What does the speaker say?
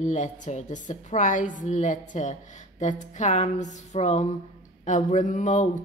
Letter, the surprise letter that comes from a remote.